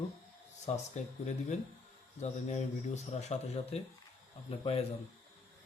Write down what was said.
Subscribe করে দিবেন, যাতে নিয়ে আমি ভিডিও ছাড়ার সাথে সাথে আপনি পেয়ে যান।